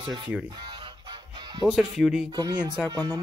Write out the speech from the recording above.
Fury. Bowser Fury comienza cuando